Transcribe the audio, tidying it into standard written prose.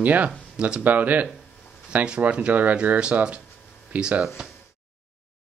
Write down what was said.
Yeah, that's about it. Thanks for watching Jolly Roger Airsoft. Peace out.